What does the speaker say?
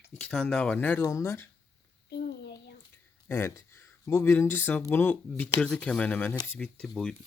İki tane daha var. Nerede onlar? Bilmiyorum. Evet. Bu birinci sınıf. Bunu bitirdik hemen hemen. Hepsi bitti bu.